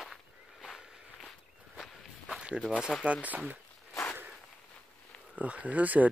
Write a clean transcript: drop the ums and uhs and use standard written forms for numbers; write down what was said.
Schöne Wasserpflanzen. Ach, das ist ja